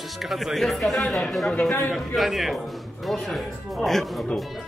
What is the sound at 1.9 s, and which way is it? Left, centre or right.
Speech, centre.